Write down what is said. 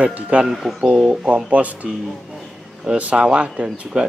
Jadikan pupuk kompos di sawah dan juga